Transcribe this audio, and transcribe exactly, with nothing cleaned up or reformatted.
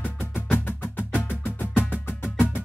(no speech)